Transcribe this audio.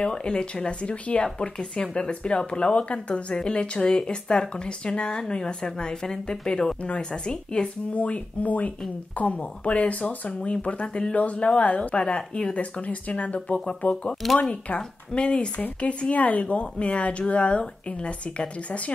El hecho de la cirugía, porque siempre he respirado por la boca, entonces el hecho de estar congestionada no iba a ser nada diferente, pero no es así y es muy muy incómodo. Por eso son muy importantes los lavados para ir descongestionando poco a poco. Mónica me dice que si algo me ha ayudado en la cicatrización.